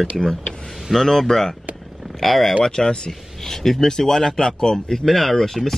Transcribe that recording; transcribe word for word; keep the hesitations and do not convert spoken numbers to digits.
Man. No, no, bruh. Alright, watch and see. If me see one o'clock come, if me not rush, if me see.